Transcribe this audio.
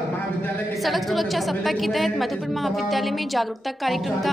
सड़क सुरक्षा सप्ताह के तहत मधुपुर महाविद्यालय में जागरूकता कार्यक्रम का।